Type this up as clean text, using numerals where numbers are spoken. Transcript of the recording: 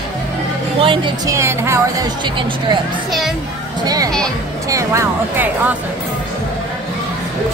1 to 10, how are those chicken strips? 10. 10. 10. 10. Wow. Okay, awesome.